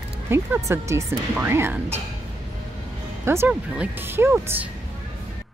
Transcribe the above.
I think that's a decent brand. Those are really cute.